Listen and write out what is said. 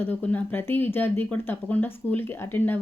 చదువుకున్న ప్రతి విద్యార్థి కూడా తప్పకుండా స్కూల్కి అటెండ్.